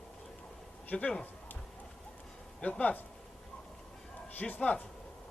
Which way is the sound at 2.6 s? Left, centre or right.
Centre.